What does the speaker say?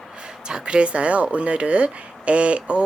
자, 그래서요, 오늘은 에, 오,